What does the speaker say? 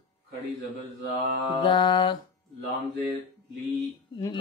खड़ी जबर ज़ा, ज़ा, लाम ज़ेर ली।